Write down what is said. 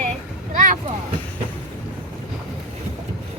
Brawo.